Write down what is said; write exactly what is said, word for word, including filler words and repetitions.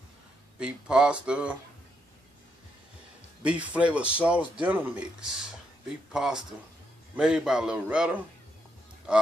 Beef pasta, beef flavored sauce dinner mix. Beef pasta made by Loretta.